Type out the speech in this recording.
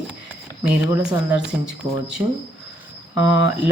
మీరు కూడా సందర్శించుకోవచ్చు.